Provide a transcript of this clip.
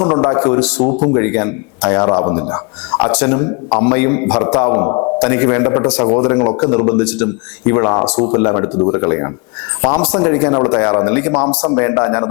കൊണ്ടുണ്ടാക്കിയ ഒരു സൂപ്പും കഴിക്കാൻ തയ്യാറാവുന്നില്ല. അച്ഛനും അമ്മയും ഭർത്താവും തനിക്ക് വേണ്ടപ്പെട്ട സഹോദരങ്ങളൊക്കെ നിർബന്ധിച്ചിട്ടും ഇവൾ ആ സൂപ്പെല്ലാം എടുത്ത് ദൂരെ കളയാണ്. മാംസം കഴിക്കാൻ അവൾ തയ്യാറാവുന്നില്ല. എനിക്ക് മാംസം വേണ്ട, ഞാനത്